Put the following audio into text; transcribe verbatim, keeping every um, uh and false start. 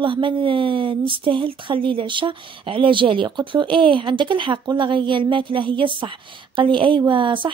ما نستاهل تخلي العشاء على جالي. قلت له إيه عندك الحق والله غير الماكلة هي الصح. قال لي أيوه صح.